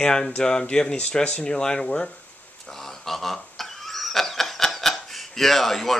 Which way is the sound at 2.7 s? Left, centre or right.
Centre.